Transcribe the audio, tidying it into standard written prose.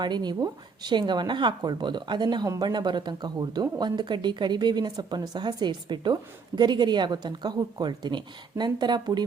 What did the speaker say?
ಮಾಡಿ ನೀವು ಶೇಂಗಾವನ್ನು ಹಾಕ್ಕೊಳ್ಬೋದು. ಅದನ್ನು ಹೊಂಬಣ್ಣ ಬರೋ ತನಕ ಹುರಿದು ಒಂದು ಕಡ್ಡಿ ಕರಿಬೇವಿನ ಸೊಪ್ಪನ್ನು ಸಹ ಸೇರಿಸ್ಬಿಟ್ಟು ಗರಿ ಗರಿ ಆಗೋ ತನಕ ಹುರ್ಕೊಳ್ತೀನಿ. ನಂತರ ಪುಡಿ.